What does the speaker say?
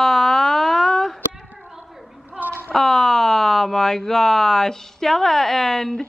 Aww. Oh my gosh. Stella and